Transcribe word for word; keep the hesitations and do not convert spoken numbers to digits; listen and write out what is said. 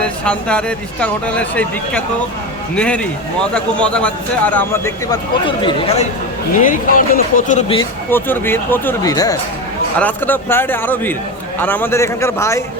সান্তাহারের star হোটেলের সেই বিখ্যাত নেহেরি, মজা খুব মজা পাচ্ছে। আর আমরা দেখতে পাচ্ছি প্রচুর ভিড় এখানে, নেহেরি খাওয়ার জন্য প্রচুর ভিড়, প্রচুর ভিড়, প্রচুর ভিড়। হ্যাঁ, আর আজকে তো ফ্রাইডে, আরও ভিড়। আর আমাদের এখানকার ভাই।